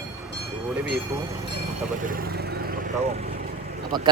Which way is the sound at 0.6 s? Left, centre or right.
Centre.